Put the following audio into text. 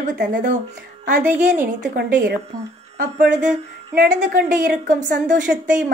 தந்ததோ அதையே நினைத்து கொண்டு இருப்போம். அப்பொழுது நடந்து கொண்டு இருக்கும் சந்தோஷத்தை.